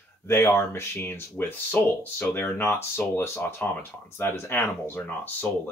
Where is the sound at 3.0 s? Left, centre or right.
Left.